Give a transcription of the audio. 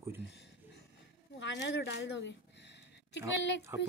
कुछ नहीं। गाना तो डाल दोगे। Chicken leg piece.